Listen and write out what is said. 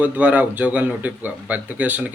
ద్వారా ఉద్యోగాల నోటిఫికేషన్కి.